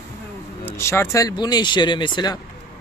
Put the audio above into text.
Şartel bu ne işe yarıyor mesela?